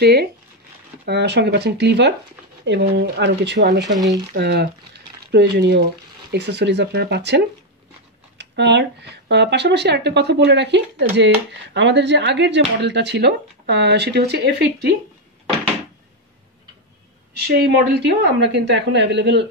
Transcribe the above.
Tray, সঙ্গে পাচ্ছেন clever এবং আরও কিছু আনুষঙ্গিক প্রয়োজনীয় অ্যাক্সেসরিজ আপনারা পাচ্ছেন। আর পাশাপাশি আরেকটা কথা বলে রাখি যে আমাদের যে আগের যে মডেলটা ছিল সেটি হচ্ছে F80, সেই মডেলটিও আমরা কিন্তু এখনও অ্যাভেলেবেল।